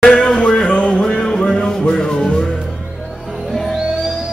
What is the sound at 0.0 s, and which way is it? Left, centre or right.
Music, centre.